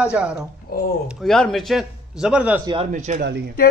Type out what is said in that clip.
जा रहा हूँ। यार मिर्चें जबरदस्त यार, मिर्चें डाली हैं।